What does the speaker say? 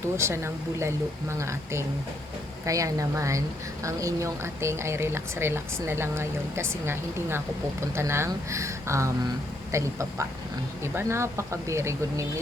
Siya ng bulalo, mga ating. Kaya naman, ang inyong ating ay relax-relax na lang ngayon kasi nga hindi nga ako pupunta ng talipapa. Diba? Napaka very good ni.